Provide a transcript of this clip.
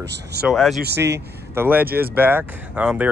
So as you see, the ledge is back. They are